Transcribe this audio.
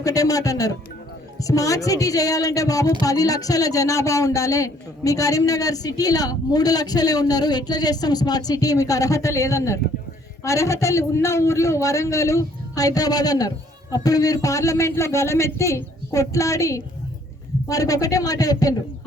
ఒకటే మాట అన్నారు, స్మార్ట్ సిటీ చేయాలంటే బాబు 10 లక్షల జనాభా ఉండాలి, మీ కరీంనగర్ సిటీలో 3 లక్షలే ఉన్నారు, ఎట్లా చేస్తాం స్మార్ట్ సిటీ, మీకు అర్హత లేదన్నారు. అర్హతలు ఉన్న ఊర్లు వరంగల్, హైదరాబాద్ అన్నారు. అప్పుడు మీరు పార్లమెంట్లో గలమెత్తి కొట్లాడి వారికి ఒకటే మాట చెప్పిండ్రు.